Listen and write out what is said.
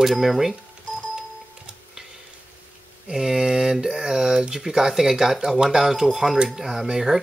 The memory. And GPU, I think I got a 1200 megahertz.